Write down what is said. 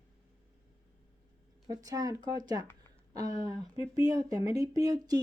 รสชาติก็จะ เปรี้ยวๆแต่ไม่ได้เปรี้ยวจี